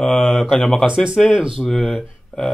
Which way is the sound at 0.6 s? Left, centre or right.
Centre.